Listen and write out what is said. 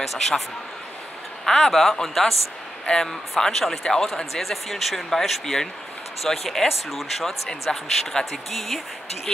Erschaffen. Aber, und das veranschaulicht der Autor an sehr, sehr vielen schönen Beispielen, solche S-Loonshots in Sachen Strategie, die